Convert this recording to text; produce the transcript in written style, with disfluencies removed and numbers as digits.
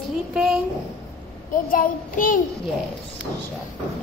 Sleeping. Yes, sure.